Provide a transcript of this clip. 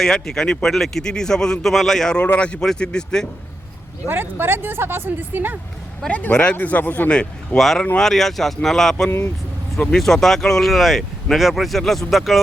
या ठिकाणी पडले. किती दिवसापासून तुम्हाला या रोडवर अशी परिस्थिती दिसते? बऱ्याच बऱ्याच दिवसापासून दिसती ना, बऱ्याच. बऱ्याच दिवसापासून आहे. वारंवार या शासनाला आपण मी स्वतः कळवलेलं आहे, नगर परिषदला सुद्धा.